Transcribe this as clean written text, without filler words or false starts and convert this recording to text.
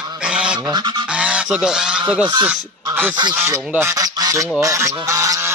你看，这是雄的雄鹅，你看。